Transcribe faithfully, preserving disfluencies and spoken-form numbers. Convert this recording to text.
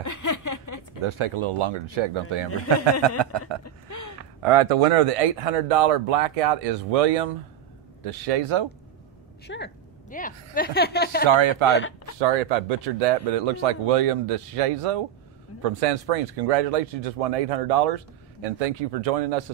Those take a little longer to check, don't they, Amber? All right, the winner of the eight hundred dollar blackout is William DeShazo. Sure. Yeah. Sorry if I sorry if I butchered that, but it looks like William DeShazo from Sand Springs. Congratulations, you just won eight hundred dollars, and thank you for joining us.